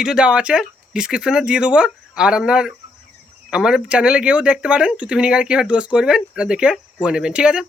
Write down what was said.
Video দেওয়া আছে, ডিসক্রিপশানে দিয়ে দেবো। আর আপনার আমার চ্যানেলে গিয়েও দেখতে পারেন তুতি ভিনিগার কীভাবে ডোজ করবেন, এটা দেখে করে নেবেন, ঠিক আছে।